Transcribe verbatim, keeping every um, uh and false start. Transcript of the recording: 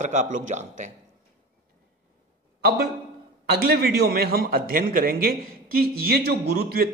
का आप लोग जानते हैं। अब अगले वीडियो में हम अध्ययन करेंगे कि ये जो गुरुत्वीय।